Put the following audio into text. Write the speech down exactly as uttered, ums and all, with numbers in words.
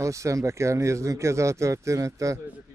Szembe kell néznünk ezzel a történettel.